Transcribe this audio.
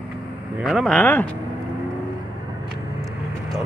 Mira nomás.